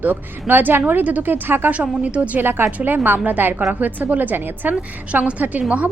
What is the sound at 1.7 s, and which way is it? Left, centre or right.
Speech, right.